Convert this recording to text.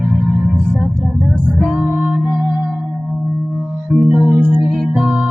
Завтра настане новий світанок.